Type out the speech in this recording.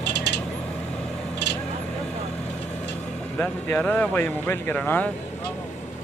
دا څه تیاره ده په موبایل کې رڼا ده.